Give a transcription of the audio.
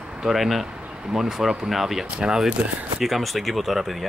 Τώρα είναι η μόνη φορά που είναι άδεια. Για να δείτε, βγήκαμε στον κήπο τώρα, παιδιά.